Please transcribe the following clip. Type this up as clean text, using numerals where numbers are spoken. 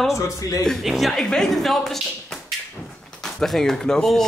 Een soort filet. Ja, ik weet het wel. Het is... Daar gingen de knoopjes.